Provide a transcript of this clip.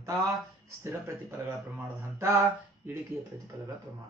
ಹಂತ, ಸ್ಥಿರ ಪ್ರತಿಫಲಗಳ ಪ್ರಮಾಣದ ಹಂತ, ಇಳಿಕೆಯ ಪ್ರತಿಫಲಗಳ ಪ್ರಮಾಣ.